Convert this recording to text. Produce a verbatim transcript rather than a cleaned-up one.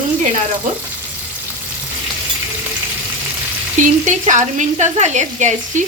घेणार आहोत. तीन ते चार मिनिटं झाली आहेत, गॅसची.